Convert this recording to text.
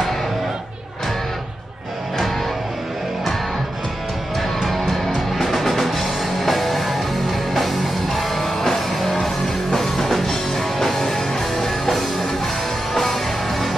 (no speech)